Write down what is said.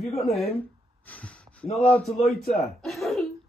You got a name? You're not allowed to loiter.